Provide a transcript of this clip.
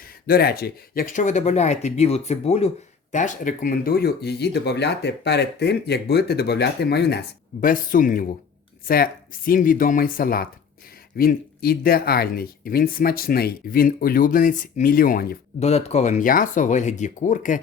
До речі, якщо ви додаєте білу цибулю, теж рекомендую її додати перед тим, як будете додавати майонез. Без сумніву, це всім відомий салат. Він ідеальний, він смачний, він улюбленець мільйонів. Додаткове м'ясо у вигляді курки.